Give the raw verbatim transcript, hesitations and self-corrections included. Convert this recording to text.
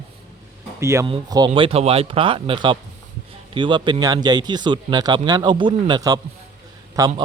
เตรียมของไว้ถวายพระนะครับ ถือว่าเป็นงานใหญ่ที่สุดนะครับ งานเอาบุญนะครับ ทำ